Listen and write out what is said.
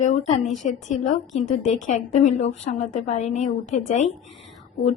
উঠা নিষেধ ছিল, কিন্তু দেখে একদমই লোভ সামলাতে পারিনি, উঠে যাই।